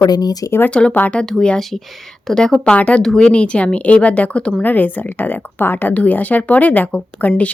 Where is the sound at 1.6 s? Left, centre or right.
Centre.